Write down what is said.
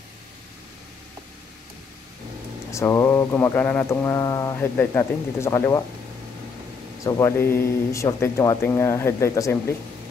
So gumagana na itong headlight natin dito sa kaliwa. So bali shorted yung ating headlight assembly.